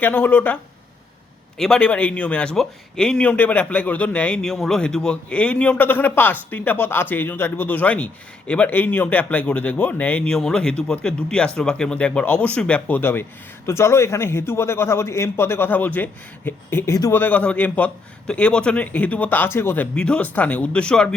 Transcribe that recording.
কেন হলো ওটা? এবার এবার এই নিয়মে আসবো। এই নিয়মটা এবার অ্যাপ্লাই করে তো ন্যায় নিয়ম হলো হেতু, এই নিয়মটা তো এখানে পাস, তিনটা পদ আছে, এই জন্য চারটি পদ দোষ হয়নি। এবার এই নিয়মটা অ্যাপ্লাই করে দেখবো। ন্যায় নিয়ম হলো হেতুপদকে দুটি আশ্রয়বাক্যের মধ্যে একবার অবশ্যই ব্যাপ্য হতে হবে। তো চলো এখানে হেতুপদের কথা বলছি, এম পদে কথা বলছে, হেতুপদের কথা বলছে এম পদ। তো এ বচনে হেতুপদ আছে কোথায়? বিধ স্থানে, উদ্দেশ্য আর।